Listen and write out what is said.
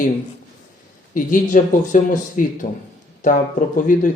Ідіть же по всьому світу та проповідуйте.